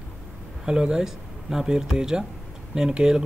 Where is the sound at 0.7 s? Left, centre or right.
Centre.